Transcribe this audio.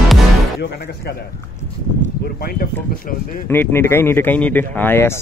ஐயோ கண்ண கசக்காத. ஒரு பாயிண்ட் ஆஃப் ஃபோக்கஸ்ல வந்து நீட்டு நீட்டு, கை நீட்டு, கை நீட்டு. ஆ எஸ்.